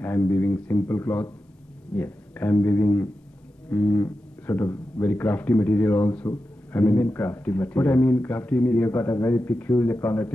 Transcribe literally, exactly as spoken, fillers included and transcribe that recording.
I am weaving simple cloth. Yes. I am weaving mm, sort of very crafty material also. I mean, You mean crafty material? What I mean crafty means You have got a very peculiar connotation.